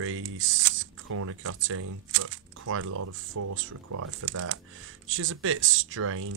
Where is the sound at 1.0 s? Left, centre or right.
Right.